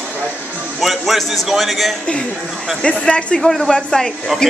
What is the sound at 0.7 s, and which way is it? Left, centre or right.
A man's voice, centre.